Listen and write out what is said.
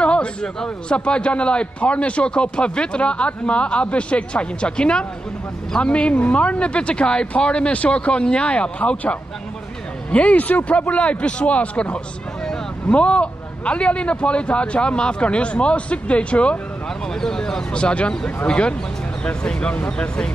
होस्। सबैजनालाई परमेश्वरको पवित्र आत्मा अभिषेक चाहिन्छ। किन? हामी मर्ने बित्तिकै परमेश्वरको न्याय पाउँछौँ। येशू प्रभुलाई विश्वास गर्नुहोस्। म अलिअलि नेपाली थाहा छ, माफ गर्नुहोस्, म सिक्दैछु। Sajan, we good?